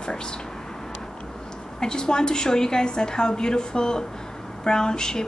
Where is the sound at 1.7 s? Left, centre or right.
Centre.